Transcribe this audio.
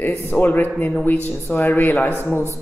It's all written in Norwegian, so I realize most